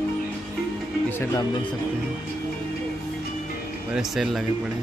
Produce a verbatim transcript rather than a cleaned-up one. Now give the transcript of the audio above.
T shirt आप देख सकते हैं, बड़े सेल लगे पड़े हैं।